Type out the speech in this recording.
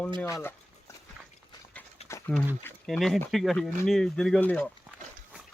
వాళ్ళ ఎన్ని ఎన్ని జినుగలు.